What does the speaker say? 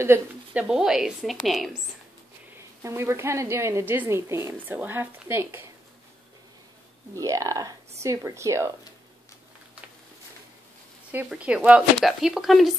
The boys' nicknames. And we were kind of doing a Disney theme, so we'll have to think. Yeah, super cute. Super cute. Well, you've got people coming to